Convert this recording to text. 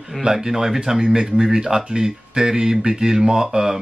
Like, you know, every time he makes movie with Atlee, Teri, Bigil,